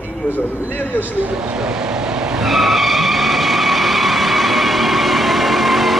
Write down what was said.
He was a little asleep at the start.